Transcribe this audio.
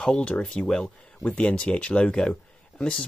Holder, if you will, with the NTH logo. And this is